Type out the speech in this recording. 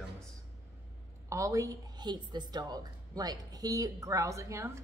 Ollie hates this dog. Like, he growls at him.